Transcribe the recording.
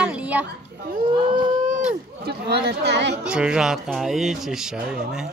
Tsaug zog tas ib tsis sawv li ne.